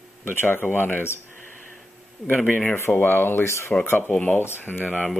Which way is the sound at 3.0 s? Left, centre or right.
Left.